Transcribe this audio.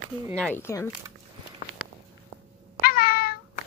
Now you can. Hello.